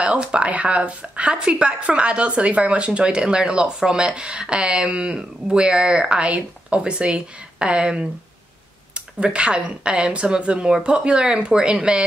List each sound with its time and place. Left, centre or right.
0.0 s a woman's voice: right